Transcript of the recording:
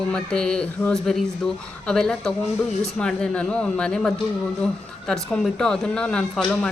ಮತ್ತು ರೋಸ್ಬೆರೀಸ್ದು ಅವೆಲ್ಲ ತೊಗೊಂಡು ಯೂಸ್ ಮಾಡಿದೆ ನಾನು. ಅವ್ನ ಮನೆ ಮದ್ದು ತರಿಸ್ಕೊಂಬಿಟ್ಟು ಅದನ್ನು ನಾನು ಫಾಲೋ.